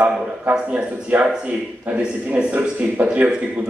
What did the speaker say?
Sabora, kasnije asocijaciji na desetine srpskih patriotskih udruženja.